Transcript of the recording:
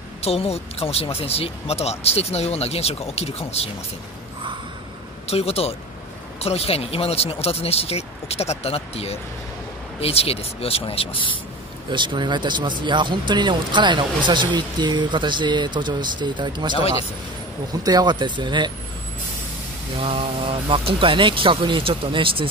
と思うかもしれませんし、または地鉄のような現象が起きるかもしれません。ということをこの機会に今のうちにお尋ねしておきたかったなっていう HK です。よろしくお願いします。よろしくお願いいたします。いや、本当にね、かなりのお久しぶりっていう形で登場していただきましたが、やばいですよ。もう本当にやばかったですよね。いやー、まあ今回ね、企画にちょっとね、出演。